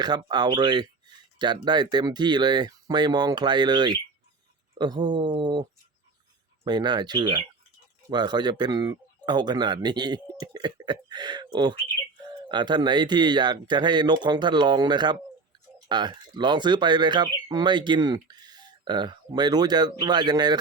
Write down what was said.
ครับ เอาเลย จัดได้เต็มที่เลย ไม่มองใครเลย โอ้โห ไม่น่าเชื่อ ว่าเขาจะเป็นเอาขนาดนี้ โอ้ ท่านไหนที่อยากจะให้นกของท่านลองนะครับ ลองซื้อไปเลยครับ ไม่กิน ไม่รู้จะว่ายังไงนะ